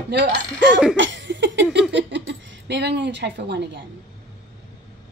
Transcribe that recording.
No. Maybe I'm going to try for 1 again.